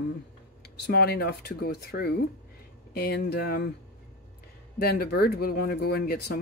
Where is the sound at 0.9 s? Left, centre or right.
Left.